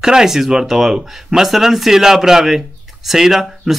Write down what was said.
Crisis ورته وایو. مثلا سیلاب راغی، صحیح ده، نو.